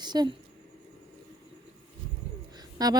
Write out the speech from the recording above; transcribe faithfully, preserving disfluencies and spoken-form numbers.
আবার।